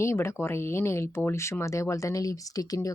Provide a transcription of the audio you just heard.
ഇവിടെ കുറേ നെയിൽ പോളിഷും അതേപോലെ തന്നെ ലിപ്സ്റ്റിക്കിന്റെ.